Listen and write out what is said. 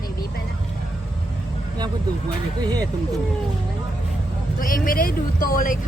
เดวีไปแล้ว แม่เพิ่นถูกหวยนี่คือเฮ่ตุ้ม ตัวเองไม่ได้ดูโตเลยค่ะ